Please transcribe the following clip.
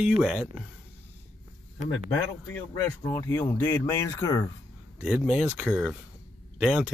You at? I'm at Battlefield Restaurant here on Dead Man's Curve. Dead Man's Curve. Downtown.